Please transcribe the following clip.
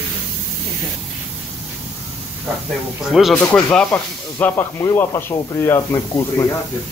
Как-то его Слышь, а такой запах мыла пошел приятный, вкусный. Приятный.